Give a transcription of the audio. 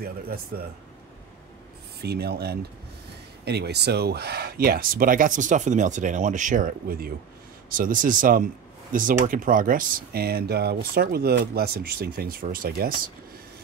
That's the female end. Anyway, so yes, but I got some stuff in the mail today and I wanted to share it with you. So this is a work in progress, and we'll start with the less interesting things first, I guess.